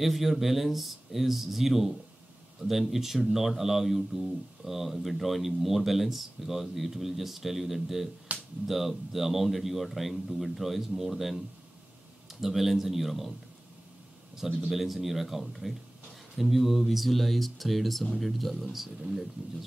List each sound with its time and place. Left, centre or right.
0.0 s speech: centre
8.3 s a sound: right
8.6 s speech: centre
12.4 s speech: centre
14.7 s speech: centre